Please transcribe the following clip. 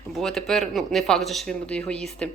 Бо тепер, ну, не факт, що він буде його їсти.